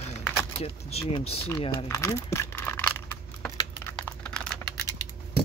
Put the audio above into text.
Get the GMC out of here.